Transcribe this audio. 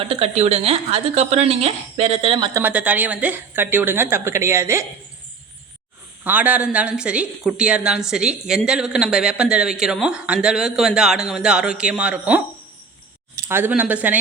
மட்டும் கட்டி விடுங்க. அதுக்கப்புறம் நீங்கள் வேறு தழை மற்ற மற்ற தழையை வந்து கட்டி விடுங்க, தப்பு கிடையாது. ஆடாக இருந்தாலும் சரி, குட்டியாக இருந்தாலும் சரி, எந்த அளவுக்கு நம்ம வேப்பந்தழை வைக்கிறோமோ அந்த அளவுக்கு வந்து ஆடுங்க வந்து ஆரோக்கியமாக இருக்கும். அதுவும் நம்ம சினை.